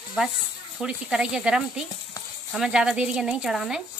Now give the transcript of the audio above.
बस थोड़ी सी करैया गर्म थी, हमें ज़्यादा देर ये नहीं चढ़ाना है।